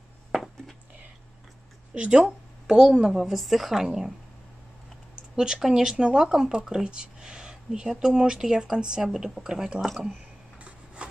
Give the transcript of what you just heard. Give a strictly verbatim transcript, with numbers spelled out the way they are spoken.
Ждем полного высыхания. Лучше, конечно, лаком покрыть. Но я думаю, что я в конце буду покрывать лаком.